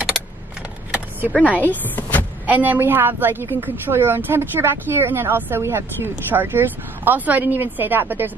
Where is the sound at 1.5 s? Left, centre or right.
Left.